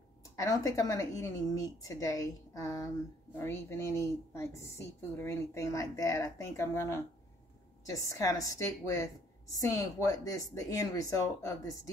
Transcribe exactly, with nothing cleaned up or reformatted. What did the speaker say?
I don't think I'm gonna eat any meat today, um, or even any like seafood or anything like that. I think I'm gonna just kinda stick with seeing what this the end result of this.